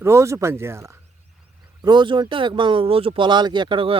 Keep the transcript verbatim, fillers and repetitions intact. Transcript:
రోజు పని చేయాలి. రోజు అంటే మనం రోజు పొలాలకి ఎక్కడ.